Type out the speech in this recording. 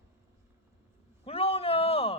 굴러오면.